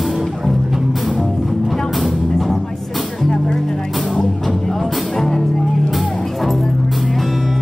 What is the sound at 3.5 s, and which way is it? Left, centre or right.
Music, centre.